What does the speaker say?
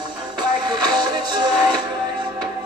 Like a bullet train.